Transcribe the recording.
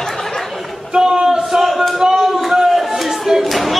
Da sammen alle systemer.